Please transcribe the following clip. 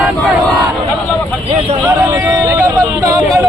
जगमंता.